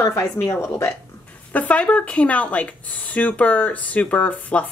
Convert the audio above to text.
Terrifies me a little bit. The fiber came out like super, super fluffy.